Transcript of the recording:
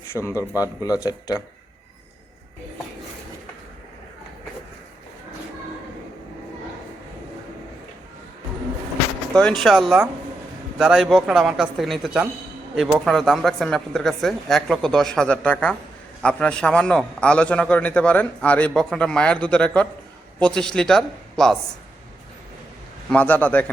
সুন্দর বাটগুলো চারটা। তো ইনশাআল্লাহ যারা এই বকনাটা আমার কাছ থেকে নিতে চান, এই বকনাটার দাম রাখছি আমি আপনাদের কাছে 1,10,000 টাকা। আপনারা সামান্য আলোচনা করে নিতে পারেন। আর এই বকনাটার মায়ের দুধের record 25 litre plus. মাজাটা দেখেন।